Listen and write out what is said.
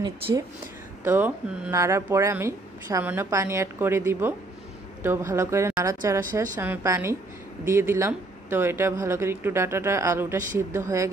নিচ্ছি। তো নাড়ার পরে আমি সামান্য পানি অ্যাড করে দিব। তো ভালো করে নাড়াচাড়া শেষ, আমি পানি দিয়ে দিলাম। তো এটা ভালো করে একটু ডাটাটা আলুটা সিদ্ধ হয়ে।